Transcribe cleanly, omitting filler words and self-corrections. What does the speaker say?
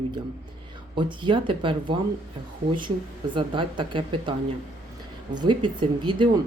Людям. От я тепер вам хочу задати таке питання. Ви під цим відео.